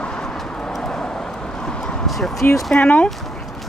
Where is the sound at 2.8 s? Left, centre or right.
Left.